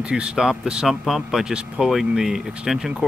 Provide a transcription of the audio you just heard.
To stop the sump pump by just pulling the extension cord.